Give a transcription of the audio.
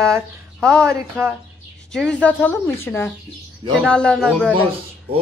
Harika. Ceviz de atalım mı içine? Ya Kenarlarına böyle. Olmaz.